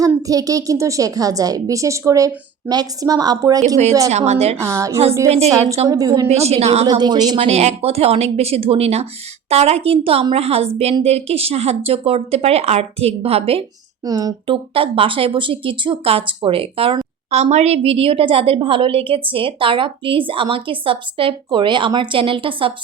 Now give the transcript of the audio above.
থেকেই কিন্তু শেখা যায়। বিশেষ করে ম্যাক্সিমাম আপুরা কিন্তু এখন হয়েছে আমাদের হাজব্যান্ডের ইনকাম খুব বেশি না, আহামরি, মানে এক কথায় অনেক বেশি ধনী না, তারা কিন্তু আমরা হাজব্যান্ডদেরকে সাহায্য করতে পারে আর্থিকভাবে টুকটাক বাসায় বসে কিছু কাজ করে। কারণ আমার এই ভিডিওটা যাদের ভালো লেগেছে তারা প্লিজ আমাকে সাবস্ক্রাইব করে আমার চ্যানেলটা।